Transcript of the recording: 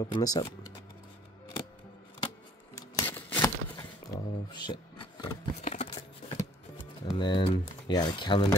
Open this up. Oh shit. Okay. And then, yeah, the calendar.